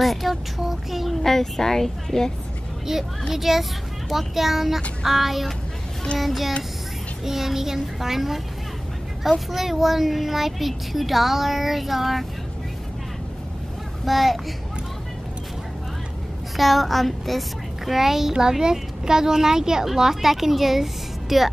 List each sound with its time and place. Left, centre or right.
0.0 s child singing: centre
1.2 s a woman's voice: centre
2.9 s a woman's voice: centre
9.5 s a child's voice: centre
14.0 s a child's voice: centre
16.5 s a woman's voice: centre